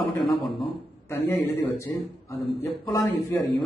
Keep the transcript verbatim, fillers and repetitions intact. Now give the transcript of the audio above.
மட்டும் என்ன பண்ணணும், தனியாக எழுதி வச்சு அது எப்போல்லாம் நீங்கள் ஃப்ரீயாக இருக்கீங்களோ.